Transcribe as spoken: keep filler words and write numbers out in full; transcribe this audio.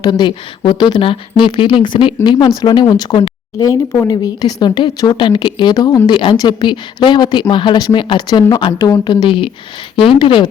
ఉంటుంది. వద్దుదిన, నీ ఫీలింగ్స్ని నీ మనసులోనే ఉంచుకోండి, లేనిపోనివి తీస్తుంటే చూడటానికి ఏదో ఉంది అని చెప్పి రేవతి మహాలక్ష్మి అర్చనను అంటూ ఉంటుంది. ఏంటి రేవతి?